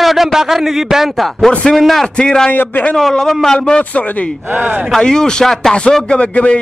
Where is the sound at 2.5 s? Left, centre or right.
Left.